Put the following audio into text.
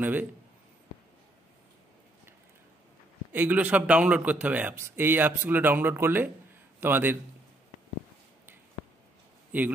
নেবে। এইগুলো সব ডাউনলোড করতে হবে অ্যাপস। এই অ্যাপসগুলো ডাউনলোড করলে তোমাদের এগুলো।